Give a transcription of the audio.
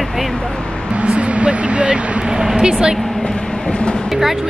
I am though. This is wicked good. Tastes like I graduated.